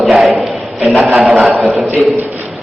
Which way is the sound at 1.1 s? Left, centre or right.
Centre.